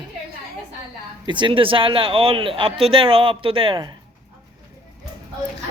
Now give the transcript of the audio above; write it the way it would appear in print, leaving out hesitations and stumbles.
It's in the sala, all up to there, oh, up to there.